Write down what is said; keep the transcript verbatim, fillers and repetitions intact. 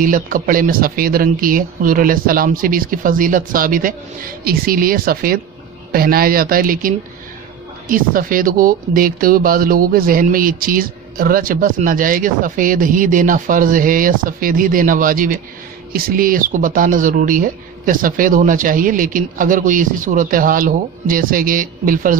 फजीलत कपड़े में सफ़ेद रंग की है, हुज़ूर अलैहिस्सलाम से भी इसकी फजीलत साबित है, इसीलिए सफ़ेद पहनाया जाता है। लेकिन इस सफ़ेद को देखते हुए बाज़ लोगों के जहन में ये चीज़ रच बस ना जाए कि सफ़ेद ही देना फ़र्ज़ है या सफ़ेद ही देना वाजिब है, इसलिए इसको बताना ज़रूरी है कि सफ़ेद होना चाहिए। लेकिन अगर कोई ऐसी सूरत हाल हो जैसे कि बिलफ़र्ज़।